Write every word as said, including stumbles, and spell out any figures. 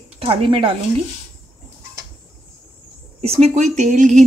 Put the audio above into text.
थाली में डालूंगी। इसमें कोई तेल घी।